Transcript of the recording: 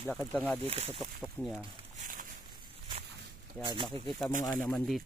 Lakad ka nga dito sa tuktok niya. Yan, makikita mo nga naman dito.